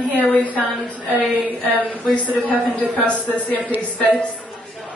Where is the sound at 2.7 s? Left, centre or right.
Left.